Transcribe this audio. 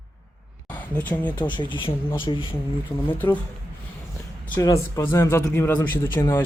Dociągnięto 60 na 60 Nm. Trzy razy sprawdzałem, za drugim razem się dociągnęła.